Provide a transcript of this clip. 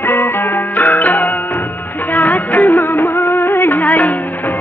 रातमा मलाई।